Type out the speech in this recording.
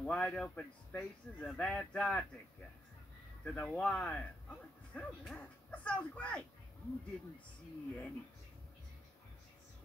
Wide open spaces of Antarctica to the wild. I like the sound of that. That sounds great. You didn't see anything.